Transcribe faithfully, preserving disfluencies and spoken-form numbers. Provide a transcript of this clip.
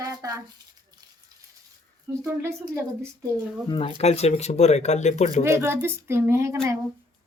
काय आता म्हणजे तोंड लय सुजल्या का दिसतंय हो. नाही, कालच्यापेक्षा बरं आहे. काल लय पडलो होतं. वेगळं दिसतंय मी, आहे का नाही हो?